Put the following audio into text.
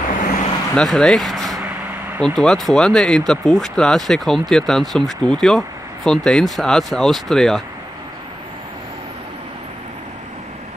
Nach rechts und dort vorne in der Buchstraße kommt ihr dann zum Studio von Dance Arts Austria.